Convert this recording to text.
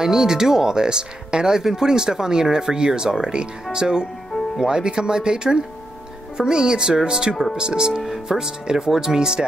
I need to do all this, and I've been putting stuff on the internet for years already, so why become my patron? For me, it serves two purposes. First, it affords me